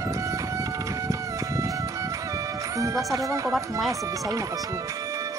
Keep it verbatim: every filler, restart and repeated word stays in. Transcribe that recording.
মুগা চাদৰখন ক'ৰবাত সোমাই আছে, বিচাৰি নাপাইছোঁ।